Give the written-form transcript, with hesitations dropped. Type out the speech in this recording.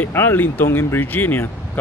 Arlington, en Virginia.